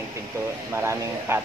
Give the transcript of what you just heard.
Pinto, maraming.